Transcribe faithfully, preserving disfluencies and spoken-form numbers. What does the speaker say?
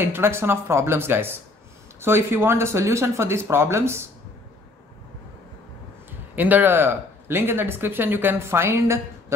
Introduction of problems, guys. So if you want the solution for these problems, in the uh, link in the description you can find the